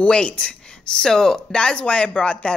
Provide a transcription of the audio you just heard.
Wait. So that's why I brought that.